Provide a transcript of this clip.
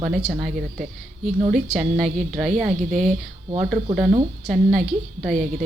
ಚೆನ್ನಾಗಿರುತ್ತೆ. ಈಗ ನೋಡಿ, ಚೆನ್ನಾಗಿ ಡ್ರೈ ಆಗಿದೆ. ವಾಟ್ರ್ ಕೂಡ ಚೆನ್ನಾಗಿ ಡ್ರೈ ಆಗಿದೆ.